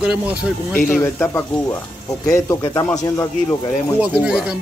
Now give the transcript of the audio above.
Queremos hacer con Y libertad para Cuba, porque esto que estamos haciendo aquí lo queremos en Cuba.